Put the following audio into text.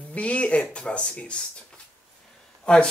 Wie etwas ist. Also